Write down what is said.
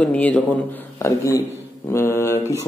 নিয়ে যখন আর কি কিছু।